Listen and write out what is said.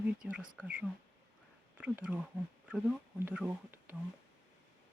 Відео розкажу про дорогу, про довгу дорогу додому.